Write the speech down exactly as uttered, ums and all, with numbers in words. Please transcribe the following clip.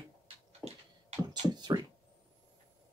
One, two, three.